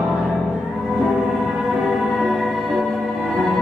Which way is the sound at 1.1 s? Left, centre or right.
Centre.